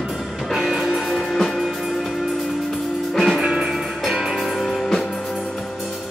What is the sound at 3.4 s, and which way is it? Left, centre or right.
Music, centre.